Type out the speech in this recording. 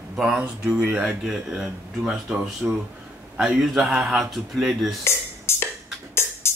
Bounce the way I get do my stuff. So I use the hi-hat to play this.